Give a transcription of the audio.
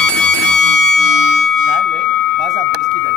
Stai, pasa biski da.